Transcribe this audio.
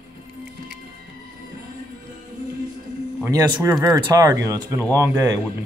And yes, we are very tired, you know, it's been a long day. We've been